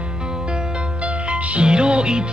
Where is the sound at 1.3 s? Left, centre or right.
Right.